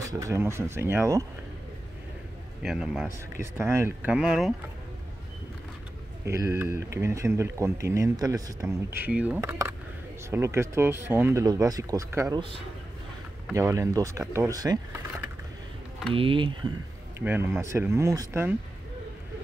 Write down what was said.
Les hemos enseñado. Ya nomás, aquí está el Camaro, el que viene siendo el Continental. Este está muy chido. Solo que estos son de los básicos caros. Ya valen 2.14. Y vean nomás el Mustang.